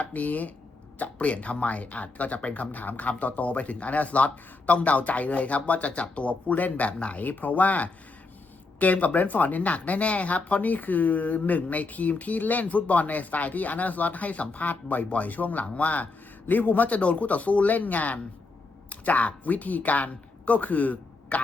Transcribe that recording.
นี้จะเปลี่ยนทำไมอาจก็จะเป็นคำถามคำโตๆไปถึงอาร์เน สล็อตต้องเดาใจเลยครับว่าจะจัดตัวผู้เล่นแบบไหน เพราะว่า เกมกับเบรนท์ฟอร์ดเนี่ยหนักแน่ ๆ ครับ เพราะนี่คือหนึ่งในทีมที่เล่นฟุตบอลในสไตล์ที่อาร์เน สล็อตให้สัมภาษณ์บ่อยๆ ช่วงหลังว่าลิเวอร์พูลมักจะโดนคู่ต่อสู้เล่นงาน จากวิธีการก็คือ